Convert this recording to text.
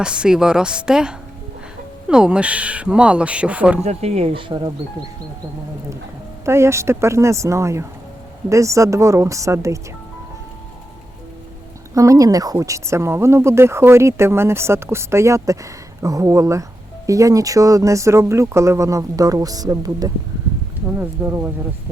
Красиво росте. Ну, ми ж мало що форм. За тією що робити, що то молоденька. Та я ж тепер не знаю. Десь за двором садить. А мені не хочеться, ма. Воно буде хворіти, в мене в садку стояти голе. І я нічого не зроблю, коли воно доросле буде. Воно здорово зросте.